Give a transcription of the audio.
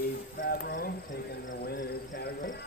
Fabro taking the win in his category.